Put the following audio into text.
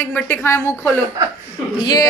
मिट्टी खाए, मुंह खोलो। ये।